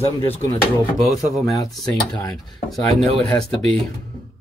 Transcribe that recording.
I'm just going to drill both of them out at the same time. So I know it has to be.